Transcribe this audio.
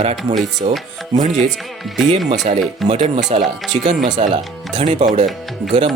मराठमोळी चव म्हणजेच DM मसाले, मटन मसाला, चिकन मसाला, धणे पावडर, गरम.